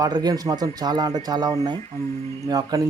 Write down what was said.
Water games మాత్రం చాలా అంటే చాలా ఉన్నాయి. మేము అక్కడి.